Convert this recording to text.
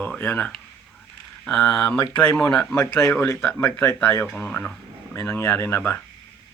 Yan na. Mag-try muna, mag-try ulit, mag-try tayo kung ano, may nangyari na ba.